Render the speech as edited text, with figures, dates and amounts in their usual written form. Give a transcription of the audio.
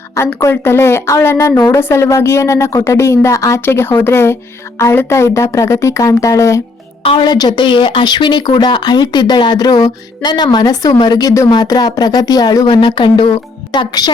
ಅಂದ್ಕೊಳ್ತಲೇ ಅವಳನ್ನ ನೋಡೋ ಸಲುವಾಗಿಯೇ ನನ್ನ ಕೊಠಡಿಯಿಂದ ಆಚೆಗೆ ಹೋದ್ರೆ ಅಳ್ತಾ ಇದ್ದ ಪ್ರಗತಿ ಕಾಣ್ತಾಳೆ. ಅವಳ ಜೊತೆಯೇ ಅಶ್ವಿನಿ ಕೂಡ ಅಳ್ತಿದ್ದಳಾದ್ರೂ ನನ್ನ ಮನಸ್ಸು ಮರುಗಿದ್ದು ಮಾತ್ರ ಪ್ರಗತಿಯ ಅಳುವನ್ನ ಕಂಡು. ತಕ್ಷಣ.